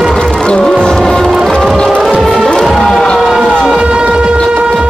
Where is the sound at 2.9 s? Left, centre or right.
Left.